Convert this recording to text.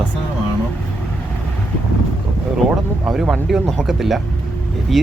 അസാമാണോ? റോഡൊന്നും അവർ വണ്ടിയൊന്നും നോക്കത്തില്ല.